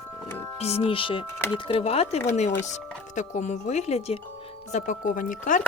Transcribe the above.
пізніше відкривати. Вони ось в такому вигляді запаковані карти.